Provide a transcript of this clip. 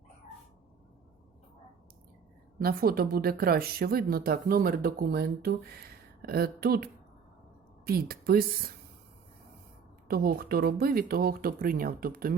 На фото буде краще видно, так, номер документу. Тут підпис того, хто робив, і того, хто прийняв. Тобто